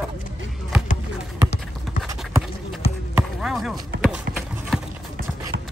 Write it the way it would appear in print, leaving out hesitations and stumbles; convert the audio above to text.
Around him.